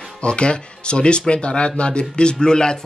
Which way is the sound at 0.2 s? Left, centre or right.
Left.